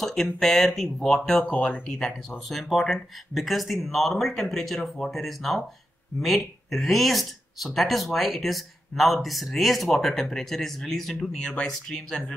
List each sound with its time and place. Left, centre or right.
0.0 s speech: centre
1.5 s speech: left
1.9 s speech: centre